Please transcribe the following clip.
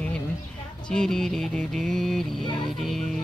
Di-di-di-di-di-di.